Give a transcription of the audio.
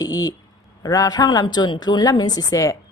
ih ralhrang lam cun tlunlam in siseh,